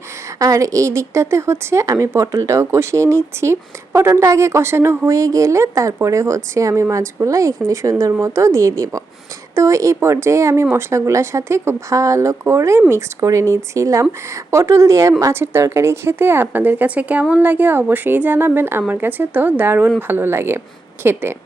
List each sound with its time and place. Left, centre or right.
0.3 s a woman's voice: right